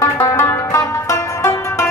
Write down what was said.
(no speech)